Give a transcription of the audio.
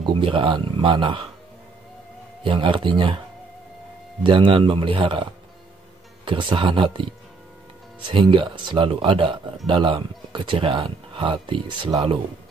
Gumbiraan manah, yang artinya jangan memelihara keresahan hati sehingga selalu ada dalam keceriaan hati selalu.